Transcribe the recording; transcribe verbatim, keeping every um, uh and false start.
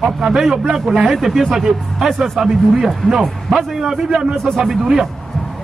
O cabello blanco, la gente piensa que esa es sabiduría. No, base en la Biblia no es sabiduría.